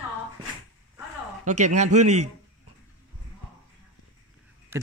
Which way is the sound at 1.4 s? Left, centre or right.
Right.